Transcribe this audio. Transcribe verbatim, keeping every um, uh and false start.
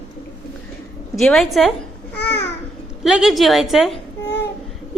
जेवायचंय? लगेच जेवायचंय?